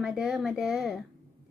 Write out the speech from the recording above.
มาเด้อ มาเด้อ